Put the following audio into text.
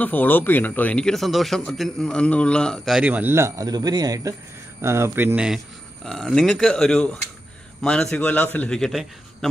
Follow up ചെയ്യണം കേട്ടോ. എനിക്കൊരു സന്തോഷം എന്നുള്ള കാര്യമല്ല, അതിലുപരിയായിട്ട് പിന്നെ നിങ്ങൾക്ക് ഒരു മാനസികോല്ലാസം ലഭിക്കട്ടെ.